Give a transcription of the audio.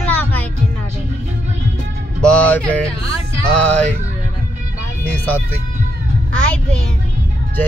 Bye friends, hi, me Satvik. Hi.